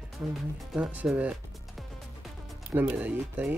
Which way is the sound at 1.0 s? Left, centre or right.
Centre.